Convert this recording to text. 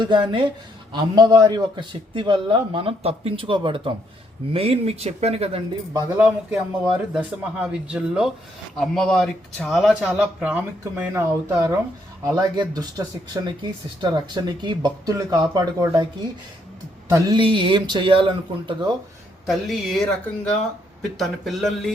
ముందుగానే అమ్మవారి యొక్క శక్తి వల్ల మనం తప్పించుకోబడతాం. మెయిన్ మీకు చెప్పాను కదండి, బగలాముఖి అమ్మవారి దశ మహావిద్యల్లో అమ్మవారి చాలా చాలా ప్రాముఖ్యమైన అవతారం. అలాగే దుష్ట శిక్షణకి, శిష్ట రక్షణకి, భక్తుల్ని కాపాడుకోవడానికి తల్లి ఏం చేయాలనుకుంటుందో, తల్లి ఏ రకంగా తన పిల్లల్ని.